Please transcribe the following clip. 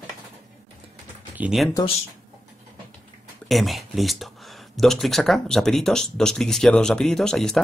500 M, listo. Dos clics acá, rapiditos, dos clics izquierdos rapiditos, ahí está.